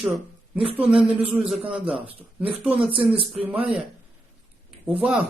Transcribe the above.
Що ніхто не аналізує законодавство, ніхто на це не сприймає увагу.